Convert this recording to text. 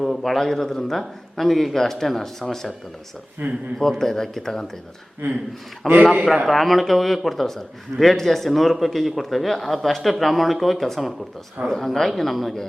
ಭಾಳ ಇರೋದ್ರಿಂದ ನಮಗೀಗ ಅಷ್ಟೇನು ಸಮಸ್ಯೆ ಆಗ್ತಿಲ್ಲ ಸರ್. ಹೋಗ್ತಾ ಇದೆ, ಅಕ್ಕಿ ತಗೊಂತ ಇದ್ದಾರೆ. ಆಮೇಲೆ ನಾವು ಪ್ರಾಮಾಣಿಕವಾಗಿ ಕೊಡ್ತೇವೆ ಸರ್. ರೇಟ್ ಜಾಸ್ತಿ, 100 ರೂಪಾಯಿ ಕೆಜಿ ಕೊಡ್ತೇವೆ. ಅಷ್ಟೇ ಪ್ರಾಮಾಣಿಕವಾಗಿ ಕೆಲಸ ಮಾಡಿಕೊಡ್ತೇವೆ ಸರ್. ಹಂಗಾಗಿ ನಮಗೆ.